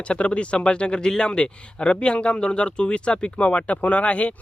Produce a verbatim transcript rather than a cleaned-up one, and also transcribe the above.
छत्रपती संभाजीनगर जिल्ह्यामध्ये रब्बी हंगाम दोन हजार चोवीसचा पीक विमा वाटप होणार आहे.